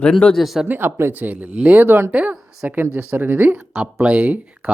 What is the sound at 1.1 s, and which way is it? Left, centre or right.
Speech, right.